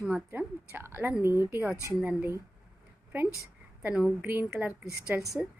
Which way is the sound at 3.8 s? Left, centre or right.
Centre.